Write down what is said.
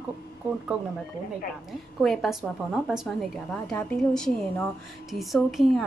ကိုကုတ်နံပါတ်ကိုနှိပ်ပါမယ်။ကိုယ့်ရဲ့ password ပေါ့နော် password နှိပ်တာပါ။ဒါပြီးလို့ရှိရင်တော့ဒီ soaking က